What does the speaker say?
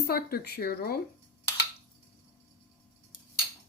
Sarımsak döküyorum.